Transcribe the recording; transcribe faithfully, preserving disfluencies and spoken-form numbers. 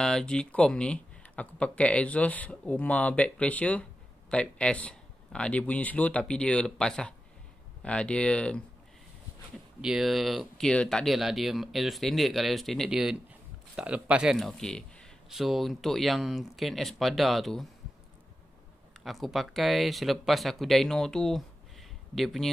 G-Com ni aku pakai exhaust Uma back pressure type S. Ha, dia bunyi slow tapi dia lepas lah. Ha, dia dia kira tak adalah dia exhaust standard. Kalau exhaust standard dia tak lepas kan. Okey. So untuk yang Ken Espada tu aku pakai selepas aku dyno tu, dia punya.